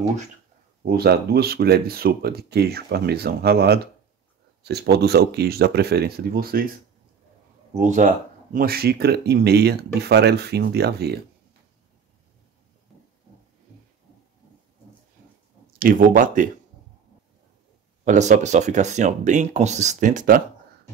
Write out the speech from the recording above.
Gosto. Vou usar 2 colheres de sopa de queijo parmesão ralado. Vocês podem usar o queijo da preferência de vocês. Vou usar 1 xícara e meia de farelo fino de aveia. E vou bater. Olha só, pessoal, fica assim, ó, bem consistente, tá?